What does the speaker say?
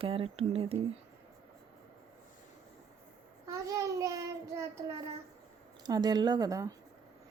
Carrot ఉండేది. అదేం చేస్తున్నారా? అది ఎల్లో కదా.